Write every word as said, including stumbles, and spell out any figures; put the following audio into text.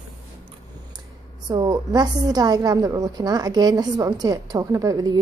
So this is the diagram that we're looking at. Again, this is what I'm talking about with the